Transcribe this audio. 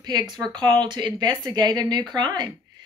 Pigs were called to investigate a new crime.